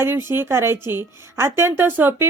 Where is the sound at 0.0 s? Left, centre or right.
Right.